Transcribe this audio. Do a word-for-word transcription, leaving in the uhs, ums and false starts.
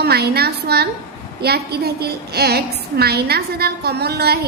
Minus one, ইয়াত কি থাকিল? এক্স। মাইনাছ এডাল কমন লৈ আহি।